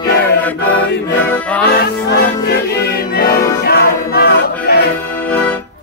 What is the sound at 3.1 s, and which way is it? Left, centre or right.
Music, left.